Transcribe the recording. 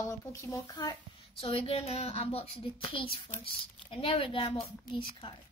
Our Pokemon card. So we're gonna unbox the case first, and then we're gonna unbox this card.